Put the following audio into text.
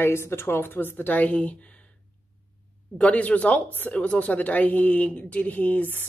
The 12th was the day he got his results. It was also the day he did his